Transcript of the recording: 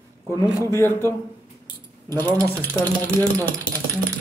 Con un cubierto la vamos a estar moviendo así.